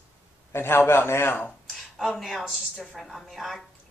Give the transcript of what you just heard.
And how about now? Oh, now it's just different. I mean, I